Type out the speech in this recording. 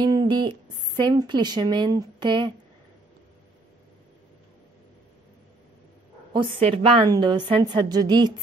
Quindi semplicemente osservando senza giudizio.